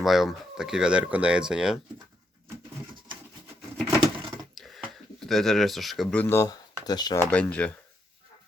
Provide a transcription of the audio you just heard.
Mają takie wiaderko na jedzenie. Tutaj też jest troszkę brudno, też trzeba będzie.